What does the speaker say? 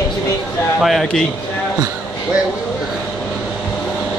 Hi, Aggie. Where?